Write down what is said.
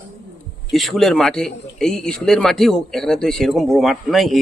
স্কুলের মাঠে, এই স্কুলের মাঠেই হোক, এখানে তো সেরকম বড় মাঠ নাই।